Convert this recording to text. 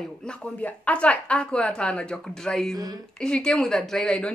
Nakwambia hata ako hata anajua kudrive. She came with a driver. I don't.